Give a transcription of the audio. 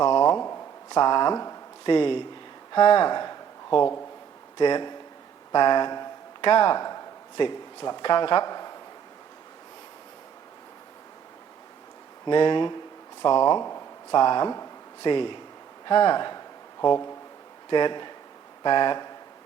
2 3 4 5 6 7 8 9 10สลับข้างครับ 1 2 3 4 5 6 7 8